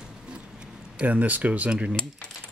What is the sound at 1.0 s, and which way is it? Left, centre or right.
Speech, right.